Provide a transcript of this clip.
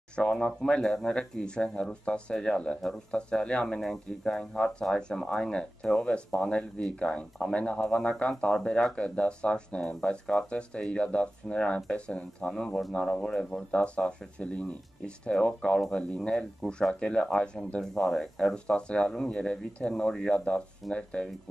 Շարունակվում է «Լեռները կհիշեն» հեռուստասերիալը։ Հեռուստասերիալի ամենաինտրիգային հարցը այժմ այն է, թե ով է սպանել Վիկային։ Ամենահավանական տարբերակը դա Սաշն է, բայց կարծես թե իրադարձությունները այնպես են ընթանում, որ հնարավոր է, որ դա Սաշը չլինի։ Իսկ թե ով կարող է լինել, գուշակելը այժմ դժվար է։ Հեռուստասերիալում երևի թե նոր իրադարձություններ տեղի։